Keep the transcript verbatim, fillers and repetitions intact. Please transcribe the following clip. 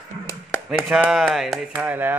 ไม่ใช่ไม่ใช่แล้ว